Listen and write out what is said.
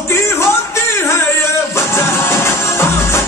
की होती है ये वजह।